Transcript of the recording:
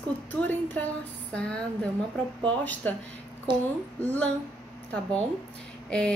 Cultura entrelaçada, uma proposta com lã, tá bom?